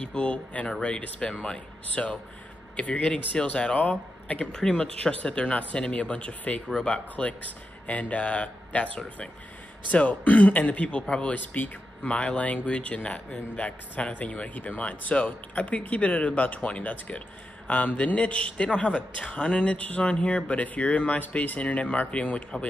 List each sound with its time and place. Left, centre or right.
0.0 s a man's voice: left
4.5 s a man's voice: centre
11.3 s speech: left
12.0 s a man's voice: left